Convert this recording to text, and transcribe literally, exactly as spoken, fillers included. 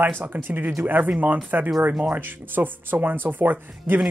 I'll continue to do every month, February, March, so, so on and so forth, giving